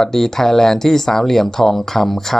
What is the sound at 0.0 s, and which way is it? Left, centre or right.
Speech, centre.